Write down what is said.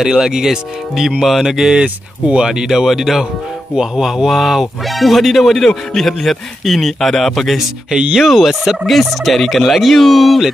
Cari lagi guys. Di mana guys? Wadidaw, wadidaw. Wah, wah, wow. Wadidaw, wadidaw. Lihat, lihat. Ini ada apa guys? Hey yo, what's up guys? Carikan lagi yuk.